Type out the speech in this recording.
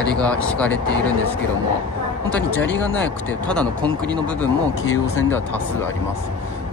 砂利が敷かれているんですけども、本当に砂利がなくてただのコンクリの部分も京葉線では多数あります。